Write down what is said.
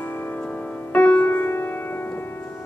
(no speech)